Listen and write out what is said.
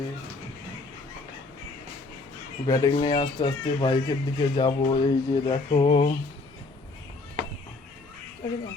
Batting নিয়ে আস্তে আস্তে বাইকের দিকে যাব। এই যে দেখো।